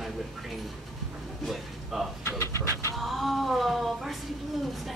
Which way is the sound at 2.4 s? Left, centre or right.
Left.